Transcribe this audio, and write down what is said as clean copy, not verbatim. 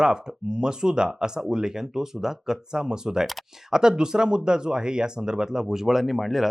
Draft मसुदा असा उल्लेख आहे, तो सुद्धा कच्चा मसुदा आहे. आता दुसरा मुद्दा जो आहे या संदर्भातला भुजबळांनी मांडलेला.